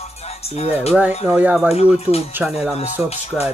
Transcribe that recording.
Yeah, right now yuh have a YouTube channel and mi subscribe.